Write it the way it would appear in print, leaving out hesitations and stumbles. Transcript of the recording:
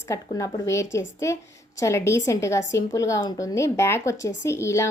కట్టుకున్నప్పుడు wear చేస్తే చాలా డీసెంట్గా సింపుల్గా ఉంటుంది. బ్యాక్ వచ్చేసి ఇలా.